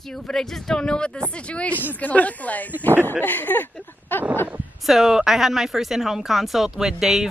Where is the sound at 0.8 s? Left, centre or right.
Centre; by 4.2 s left.